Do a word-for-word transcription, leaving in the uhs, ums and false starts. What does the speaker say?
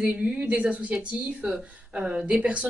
Élus, des associatifs, euh, des personnes.